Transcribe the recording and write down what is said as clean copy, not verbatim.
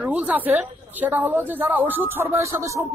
Rules আছে, সেটা হলো যে যারা ওষুধ সরবরাহের সাথে।